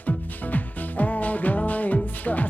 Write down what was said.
Egoist.